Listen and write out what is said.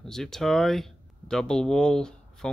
Zip tie, double wall foam.